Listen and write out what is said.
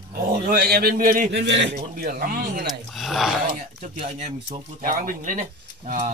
Ồ rồi anh em lên bia đi. Lên bia đi. Tốn bia lắm cái này. Trước kia anh em mình xuống Phú Thọ. Chào anh Bình lên đi.